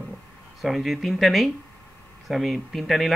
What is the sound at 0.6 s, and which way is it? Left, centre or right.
Speech, centre.